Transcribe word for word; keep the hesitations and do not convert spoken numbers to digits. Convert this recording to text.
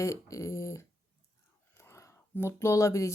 E, mutlu olabileceğiniz.